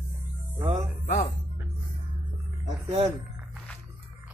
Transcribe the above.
Roll. Roll. Action.